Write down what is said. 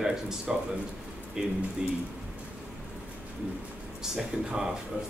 Out in Scotland in the second half of